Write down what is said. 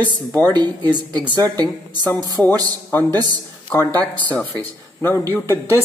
This body is exerting some force on this contact surface. Now due to this